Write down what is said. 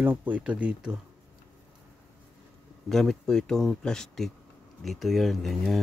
Lang po ito dito. Gamit po itong plastic. Dito yan, ganyan.